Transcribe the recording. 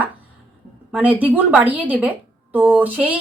মানে দ্বিগুণ বাড়িয়ে দেবে। তো সেই